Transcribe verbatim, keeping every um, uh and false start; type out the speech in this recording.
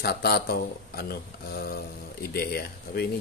Wisata atau anu eh, ide ya. Tapi ini.